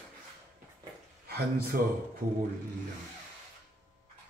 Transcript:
한서 구굴 인령.